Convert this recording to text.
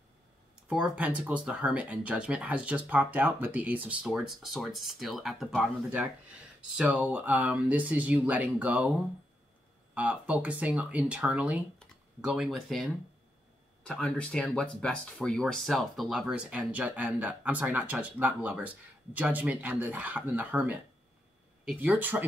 Four of Pentacles, the Hermit, and Judgment has just popped out with the Ace of Swords still at the bottom of the deck. So this is you letting go, focusing internally, going within to understand what's best for yourself, the Lovers and I'm sorry, not Judge, not Lovers, Judgment and the Hermit. If you're